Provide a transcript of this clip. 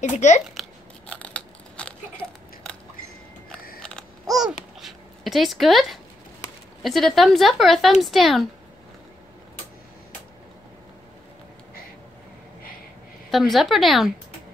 Is it good? Oh. It tastes good? Is it a thumbs up or a thumbs down? Thumbs up or down?